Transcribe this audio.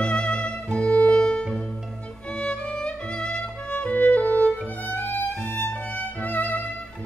(no speech)